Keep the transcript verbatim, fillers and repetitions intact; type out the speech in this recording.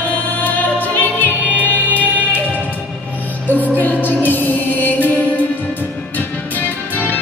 Ufka.